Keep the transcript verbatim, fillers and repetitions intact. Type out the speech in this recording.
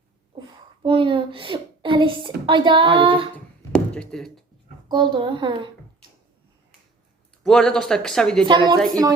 Bu oyunu hələ heç- Ayda. Haydi getdi. Getdi, getdi. Goldu, hə. Bu arada dostlar, kısa video gələcək. Sən Mortis'in.